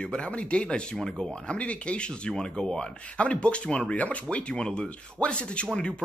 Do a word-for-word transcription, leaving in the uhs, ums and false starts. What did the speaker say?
But how many date nights do you want to go on? How many vacations do you want to go on? How many books do you want to read? How much weight do you want to lose? What is it that you want to do?